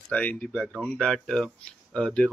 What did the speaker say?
In the background that there.